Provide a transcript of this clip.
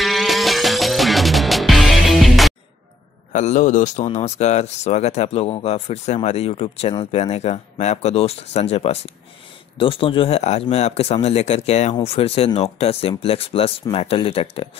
Hello दोस्तों, नमस्कार। स्वागत है आप लोगों का फिर से हमारे यूट्यूब चैनल पे आने का। मैं आपका दोस्त संजय पासी। दोस्तों जो है आज मैं आपके सामने लेकर के आया हूँ फिर से Nokta simplex plus metal detector.